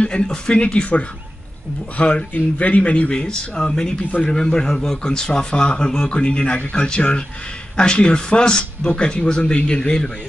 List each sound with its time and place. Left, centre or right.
0.0 s speech: left